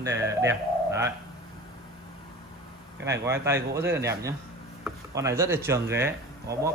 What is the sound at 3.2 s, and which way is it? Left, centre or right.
Speech, centre.